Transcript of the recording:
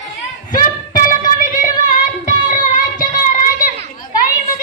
ಸುತ್ತಲೂ ಕವಿದಿರುವ ಹತ್ತಾರು ರಾಜ್ಯಗಳ ರಾಜ ಕೈ.